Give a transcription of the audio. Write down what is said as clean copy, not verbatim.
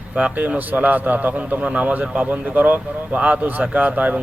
ফাকিমুস সালাতা, তখন তোমরা নামাজের পাবন্দি করো, ওয়া আতু যাকাতা, এবং